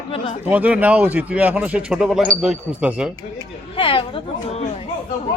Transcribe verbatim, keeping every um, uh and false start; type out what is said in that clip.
তোমার জন্য নেওয়া উচিত, তুমি এখনো সেই ছোটবেলাকার দই খুঁজতেছো। হ্যাঁ, ওটা তো দই।